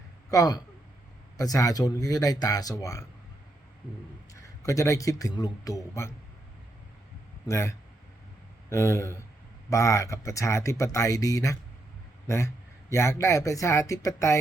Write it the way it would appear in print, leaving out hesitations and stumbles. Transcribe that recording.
ก็ ประชาชนก็จะได้ตาสว่าง ก็จะได้คิดถึงลุงตู่บ้าง นะ บ้ากับประชาธิปไตยดีนะ อยากได้ประชาธิปไตย